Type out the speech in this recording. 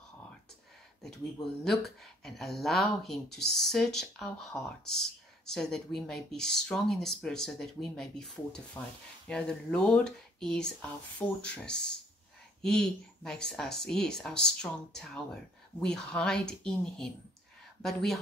Heart, that we will look and allow Him to search our hearts so that we may be strong in the Spirit, so that we may be fortified. You know, the Lord is our fortress. He makes us, He is our strong tower. We hide in Him. But we